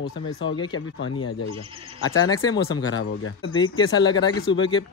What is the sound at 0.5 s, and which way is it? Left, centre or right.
Speech, centre.